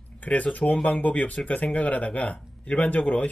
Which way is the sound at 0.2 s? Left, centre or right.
Left.